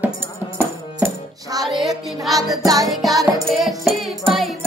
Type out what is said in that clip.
3.5 হাত জায়গার বেশি পাইবা।